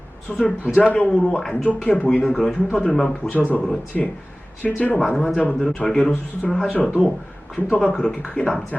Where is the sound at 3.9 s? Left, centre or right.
Centre.